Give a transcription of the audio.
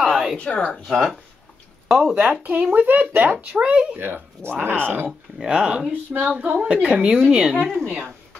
Church. Huh? Oh, that came with it? That tray? Yeah. It's Wow. Nice, huh? Yeah. Oh, you smell? Go in The there. Communion. Stick your head in there.